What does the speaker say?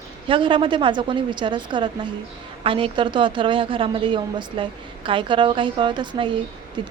ह्या घरामध्ये माझा कोणी विचारच करत नाही आणि एकतर तो अथर्व ह्या घरामध्ये येऊन बसलाय. काय करावं काही कळतच नाही.